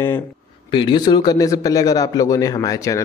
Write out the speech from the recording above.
video शुरू करने से पहले अगर आप लोगों ने हमारे चैनल